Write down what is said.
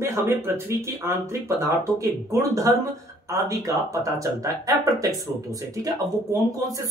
हमें पृथ्वी के आंतरिक पदार्थों के गुणधर्म आदि का पता चलता है अप्रत्यक्ष स्रोतों से, ठीक है। अब वो कौन कौन से